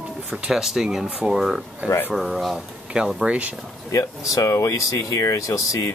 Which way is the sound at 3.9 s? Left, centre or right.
Left.